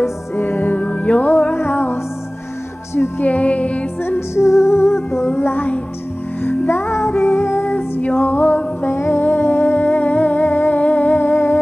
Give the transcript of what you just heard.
In your house to gaze into the light that is your face.